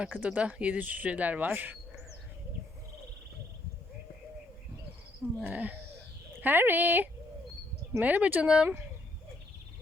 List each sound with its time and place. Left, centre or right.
0.0 s speech: centre
5.4 s speech: centre